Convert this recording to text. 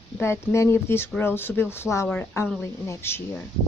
But many of these growths will flower only next year.